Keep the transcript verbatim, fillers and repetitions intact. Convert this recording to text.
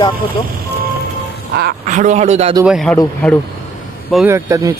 दाखवतो. आ- हळूहळू दादूभाई, हळू हळू. बघू शकतात.